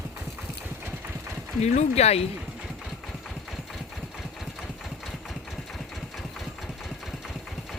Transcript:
นี่ลูกใหญ่